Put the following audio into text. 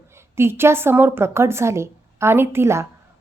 तिच्यासमोर प्रकट झाले आणि तिला.